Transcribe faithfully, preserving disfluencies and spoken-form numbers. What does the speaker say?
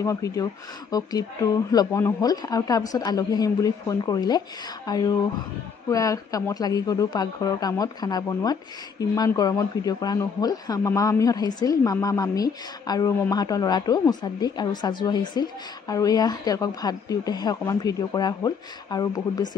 মই ভিডিঅ' ক্লিপটো ল'ব নহ'ল। আৰু তাৰপিছত আলহী আহিম বুলি ফোন কৰিলে আৰু পূৰা কামত লাগি গ'লোঁ, পাকঘৰৰ কামত, খানা বনোৱাত। ইমান গৰমত ভিডিঅ' কৰা নহ'ল। মামা মামীহঁত আহিছিল, মামা মামী আৰু মামাহঁতৰ ল'ৰাটো মুছাদ্দিক আৰু চাজু আহিছিল। আৰু এয়া তেওঁলোকক ভাত দিওঁতেহে অকণমান ভিডিঅ' কৰা হ'ল আৰু বহুত বেছি।